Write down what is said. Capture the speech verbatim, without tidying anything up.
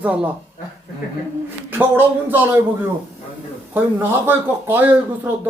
झाला. केवढा ऊन झालाय बघ ह्यो. काय नाग आहे का काय आहे श्रद्धा?